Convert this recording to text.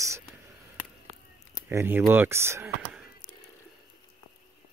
And he looks.